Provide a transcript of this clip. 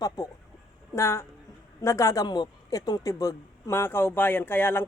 Pa po na nagagamot itong tibag, mga kaubayan. Kaya lang.